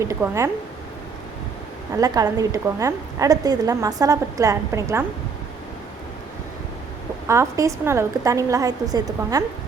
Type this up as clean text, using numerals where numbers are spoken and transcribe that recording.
விட்டுக்கோங்க. நல்லா கலந்து விட்டுக்கோங்க. அடுத்து இதில் மசாலா பொருட்களை ஆட் பண்ணிக்கலாம். 1/2 டீஸ்பூன் அளவுக்கு தனி மிளகாய் தூள் சேர்த்துக்கோங்க.